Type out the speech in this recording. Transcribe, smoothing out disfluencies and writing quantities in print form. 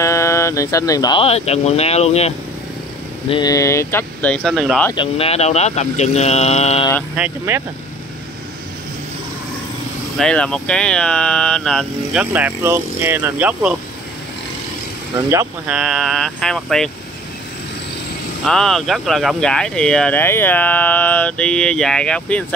Đèn xanh đèn đỏ Trần Văn Na luôn nha. Thì cách đèn xanh đèn đỏ Trần Na đâu đó tầm chừng 200 m. Đây là một cái nền rất đẹp luôn, nghe nền gốc luôn, nền gốc hai mặt tiền. Đó, rất là rộng rãi thì để đi dài ra phía.